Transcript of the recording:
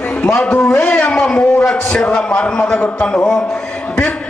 ಮದುವೆ ಎಂಬ ಮೂರಕ್ಷರದ ಮರ್ಮದ ಗುಟ್ಟನ್ನು.